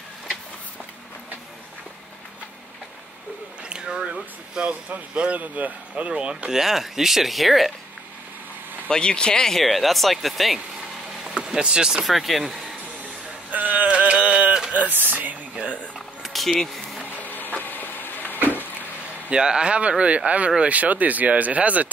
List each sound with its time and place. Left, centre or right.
3.6 s a sound: right
4.9 s speech: right
6.0 s speech: right
6.5 s speech: centre
8.8 s speech: left
9.6 s speech: centre
11.3 s speech: centre
12.1 s speech: centre
13.5 s a sound: right
13.8 s music: right
14.7 s speech: right
16.3 s a sound: centre
17.2 s vehicle: left
19.3 s speech: right